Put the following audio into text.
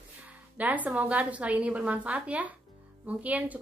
Dan semoga tips kali ini bermanfaat ya. Mungkin cukup.